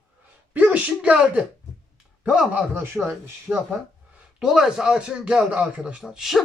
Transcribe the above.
Bir ışın geldi. Tamam mı arkadaşlar? Şuraya şey yapayım. Dolayısıyla ışın geldi arkadaşlar. Şimdi